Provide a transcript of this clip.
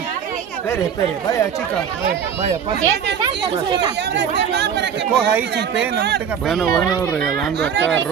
Espere, espere, vaya chica, vaya, pase. Coja ahí sin pena, no tenga pena. Bueno, regalando acá.